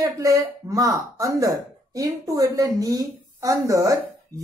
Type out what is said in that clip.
એટલે માં, અંદર, ઇનટુ એટલે ની અંદર.